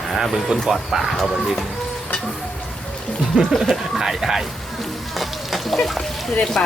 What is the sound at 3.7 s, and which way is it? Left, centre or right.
Speech, centre.